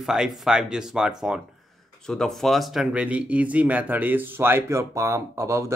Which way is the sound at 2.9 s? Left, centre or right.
Centre.